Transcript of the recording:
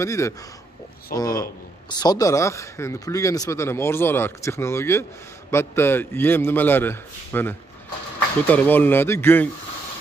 Deydi? Soddaroq, endi puliga nisbatan ham arzonroq texnologiya. Bu yerda yem nimalari mana ko'tarib olinadi, go'ng.